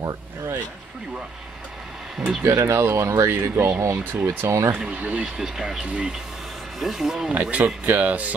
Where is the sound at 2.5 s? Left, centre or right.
Right.